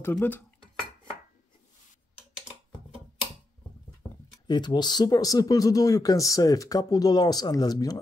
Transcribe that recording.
Little bit. It was super simple to do. You can save a couple dollars, and let's be